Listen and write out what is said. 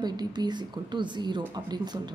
By dp is equal to 0 அப்படின்னு சொல்கிறாங்க.